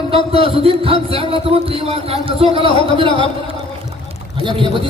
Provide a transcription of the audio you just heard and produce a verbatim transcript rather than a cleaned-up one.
ดรสุทินคลังแสงรัฐมนตรีว่าการกระทรวงกลาโหมครับพี่น้องครับ ขยับเกียรติพื้นที่。